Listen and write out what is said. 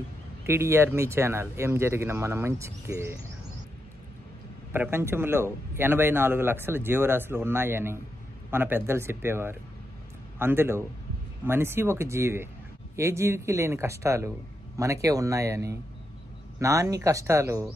TDR మీ channel. ఏం జరిగిన మన మంచికే. ప్రపంచంలో 84 లక్షల జీవరాశులు ఉన్నాయని మన పెద్దలు చెప్పేవారు. అందులో మనిషి ఒక జీవే. ఏ జీవికి లేని కష్టాలు మనకే ఉన్నాయని, నా అన్ని కష్టాలు.